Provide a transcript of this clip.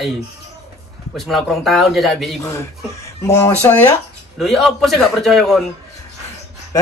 Wis mlaku 2 tahun jajak mbek iku. Mosok ya? Lho ya apa sih gak percaya kon?